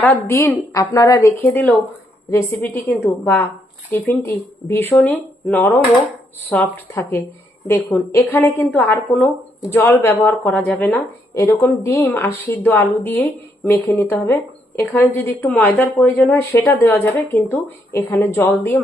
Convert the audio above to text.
সারাদিন আপনারা রেখে দিলেও রেসিপিটি কিন্তু বা টিফিনটি ভীষণই নরম ও সফট থাকে। দেখুন, এখানে কিন্তু আর কোনো জল ব্যবহার করা যাবে না। এরকম ডিম আর সিদ্ধ আলু দিয়েই মেখে নিতে হবে। এখানে যদি একটু ময়দার প্রয়োজন হয় সেটা দেওয়া যাবে, কিন্তু এখানে জল দিয়ে।